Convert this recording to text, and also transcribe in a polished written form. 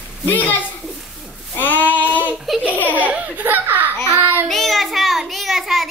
呢個呢個臭，呢個臭。